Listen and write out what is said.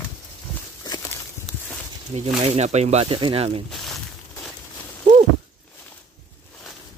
Medyo mahina pa yung battery namin. Woo!